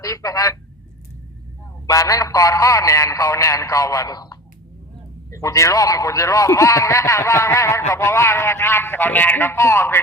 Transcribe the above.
ติบ บาดนั้นกอดข้อแน่นเขาแน่นเขาว่า กูสิล้ม กูสิล้ม วางนะ วางนะ มันก็บ่วางนะ งานเขาแน่นก็ข้อขึ้น